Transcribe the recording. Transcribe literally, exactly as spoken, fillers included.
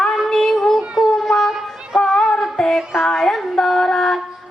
নি হুকুমত করতে কায়েম দরা।